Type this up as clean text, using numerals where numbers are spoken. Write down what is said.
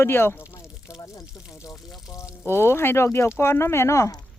ตัวเดียว ดอกไม้สวรรค์นั่นเพิ่นให้ดอกเดียวก่อน โอ้ให้ดอกเดียวก่อนเนาะแม่เนาะ